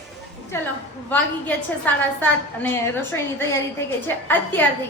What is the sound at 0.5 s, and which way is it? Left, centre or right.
A woman's voice, centre.